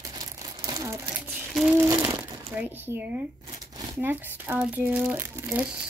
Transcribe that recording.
I'll put T right here. Next, I'll do this.